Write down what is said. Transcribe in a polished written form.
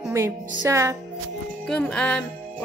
Mềm sa cơm.